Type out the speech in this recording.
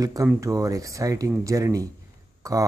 Welcome to our exciting journey.